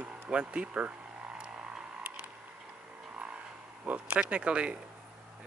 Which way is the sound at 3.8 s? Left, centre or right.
Centre.